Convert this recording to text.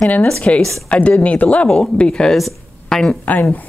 And in this case, I did need the level because I